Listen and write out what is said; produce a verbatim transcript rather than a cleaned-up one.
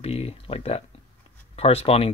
Be like that, corresponding.